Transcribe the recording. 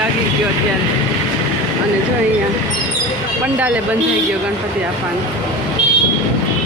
લાગી ગયો અત્યારે. અને જો અહીંયા પંડાલે બંધાઈ ગયો ગણપતિ બાપાનો.